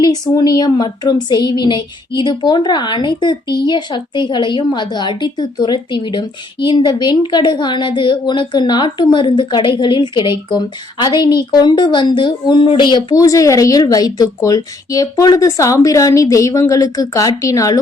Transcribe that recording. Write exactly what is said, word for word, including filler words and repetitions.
சூனியம் மற்றும் செய்வினை இது போன்ற அனைத்து தீய சக்திகளையும் அது அடித்து துரத்திவிடும். இந்த வெண்கடுகானது உனக்கு நாட்டு மருந்து கடைகளில் கிடைக்கும். அதை நீ கொண்டு வந்து உன்னுடைய பூஜை அறையில் வைத்துக்கொள். எப்பொழுது சாம்பிராணி தெய்வங்களுக்கு காட்டினாலும்.